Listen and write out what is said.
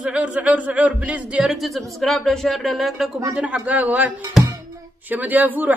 Suxuur, suxuur, suxuur, please. Dii aragtid, subscribe dhe, share dhe, like dhe, commentina xaggaaga waay. Shamad Yaafuur.